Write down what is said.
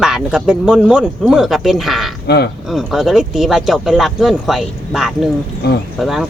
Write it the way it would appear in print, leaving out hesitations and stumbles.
บาทนี่ก็เป็นมนมนๆ มือก็เป็นห้า เออ ข่อยก็เลยตีว่าเจ้าไปลักเงินข่อยบาทหนึ่ง เออ ข่อยว่า